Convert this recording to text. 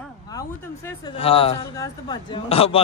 हाँ, वो तुमसे हाँ। साल का तो भाज जाओ। हाँ।